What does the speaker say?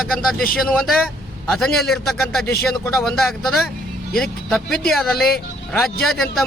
ಇರ್ತಕ್ಕಂಥ ಡಿಸಿಷನ್ ಒಂದೇ, ಅಥಣಿಯಲ್ಲಿರ್ತಕ್ಕಂಥ ಡಿಸಿಷನ್ ಕೂಡ ಒಂದೇ ಆಗ್ತದೆ. ಇದಕ್ಕೆ ತಪ್ಪಿದ್ದೇ ಆದಲ್ಲಿ ರಾಜ್ಯಾದ್ಯಂತ.